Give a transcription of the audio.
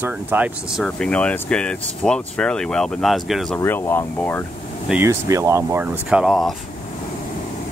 Certain types of surfing, though, and it's good. It floats fairly well, but not as good as a real longboard. It used to be a longboard and was cut off.